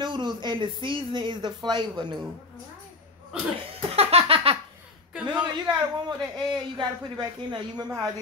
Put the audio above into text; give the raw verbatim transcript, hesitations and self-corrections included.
Noodles and the seasoning is the flavor, New. Nunu, you got one more to add. You gotta put it back in there. You remember how I did?